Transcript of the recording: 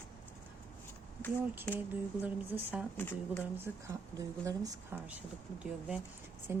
Diyor ki duygularımız karşılıklı diyor ve senin.